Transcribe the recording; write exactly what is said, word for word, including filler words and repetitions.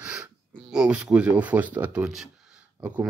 Oh, scuze, au fost atunci. Acum.